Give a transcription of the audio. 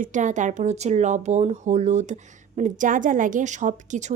তারপর হচ্ছে লবণ, হলুদ, মানে যা যা লাগে সব কিছু।